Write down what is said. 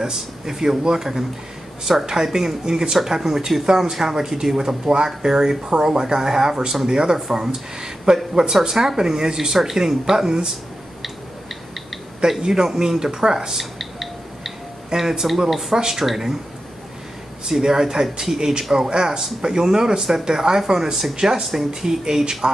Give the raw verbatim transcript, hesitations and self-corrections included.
If you look, I can start typing, and you can start typing with two thumbs, kind of like you do with a BlackBerry Pearl like I have, or some of the other phones. But what starts happening is you start hitting buttons that you don't mean to press, and it's a little frustrating. See there, I typed T H O S, but you'll notice that the iPhone is suggesting T H I.